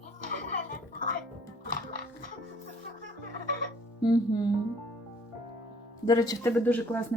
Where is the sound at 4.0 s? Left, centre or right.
Centre.